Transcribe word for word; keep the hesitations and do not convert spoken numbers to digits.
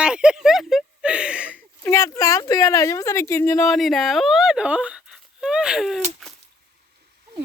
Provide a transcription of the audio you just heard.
งัดสามเทือเลยยังไม่ได้กินอยู่นอนนี่นะโอ้ยเนาะ